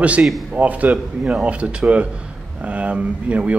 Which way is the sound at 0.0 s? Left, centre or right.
Right.